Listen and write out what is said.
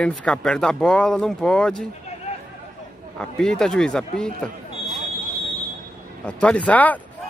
Querendo ficar perto da bola, não pode. Apita, juiz, apita. Atualizado.